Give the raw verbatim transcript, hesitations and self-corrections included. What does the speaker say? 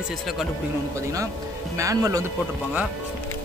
சைஸில் கண்டுபிடிக்கணும் வந்து பார்த்தீங்கன்னா மேனுவல் வந்து போட்டிருப்பாங்க.